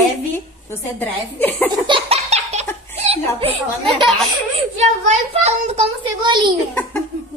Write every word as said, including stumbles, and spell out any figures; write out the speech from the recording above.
Você deve. Já tô falando errado. Já vai falando como cebolinha.